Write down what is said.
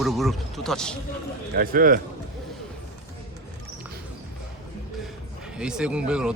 무릎 무릎 two touch. Nice. 에이스의 공백을.